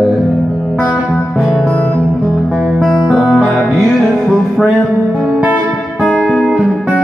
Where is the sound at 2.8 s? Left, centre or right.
Centre.